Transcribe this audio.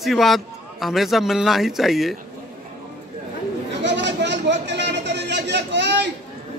अच्छी बात हमेशा मिलना ही चाहिए।